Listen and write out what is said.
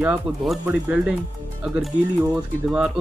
या कोई बहुत बड़ी बिल्डिंग अगर गीली हो उसकी दीवार।